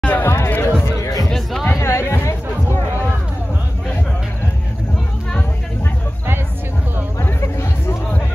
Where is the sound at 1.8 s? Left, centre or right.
Left.